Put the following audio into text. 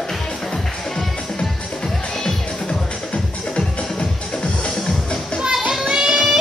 Come on, Emily!